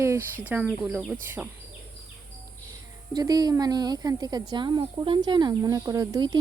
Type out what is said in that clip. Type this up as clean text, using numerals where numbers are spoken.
বেশ জামগুলো, বুঝছো? যদি মানে এখান থেকে জামও কুড়ান যায় না, মনে করো 2-3।